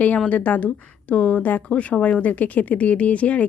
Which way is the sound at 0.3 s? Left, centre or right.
Left.